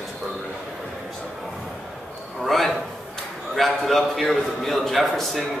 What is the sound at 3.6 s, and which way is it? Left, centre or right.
A man's voice, centre.